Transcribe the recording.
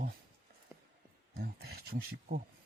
그냥 대충 씻고.